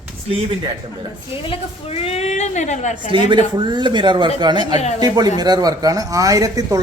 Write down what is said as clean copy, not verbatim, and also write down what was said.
സ്ലീവിന്റെ item വരാം. സ്ലീവിലൊക്കെ full mirror work. സ്ലീവില് full mirror വർക്കാണ്. അടിപൊളി മിറർ വർക്കാണ്. ആയിരത്തി